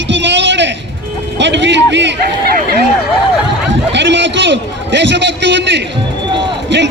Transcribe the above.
మావాడే, but కానీ మాకు దేశభక్తి ఉంది. మేము.